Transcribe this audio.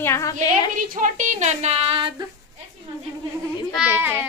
यहाँ पे ये मेरी छोटी ननद। इसको देखे।